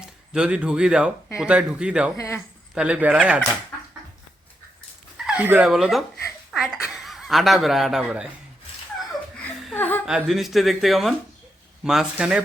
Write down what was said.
যদি ঢুকিয়ে দাও, কোথায় ঢুকিয়ে দাও, তাহলে বেড়ায় আটা। কি বেড়ায় বলো তো? আটা। আটা বেড়ায়, আটা বেড়ায়। আর জিনিসটা দেখতে কেমন? মাঝখানে।